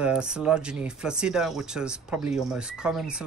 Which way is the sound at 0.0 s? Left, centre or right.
Centre.